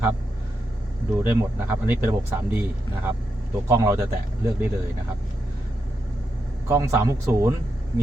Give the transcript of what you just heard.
ครับ ดูได้หมดนะครับ อันนี้เป็นระบบ 3D นะครับ ตัวกล้องเราจะแตะเลือกได้เลยนะครับ กล้อง 360